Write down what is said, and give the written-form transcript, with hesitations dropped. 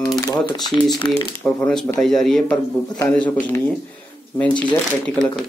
बहुत अच्छी इसकी परफॉर्मेंस बताई जा रही है, पर बताने से कुछ नहीं है, मेन चीज़ है प्रैक्टिकल करके।